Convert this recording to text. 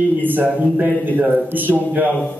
Is in bed with this young girl.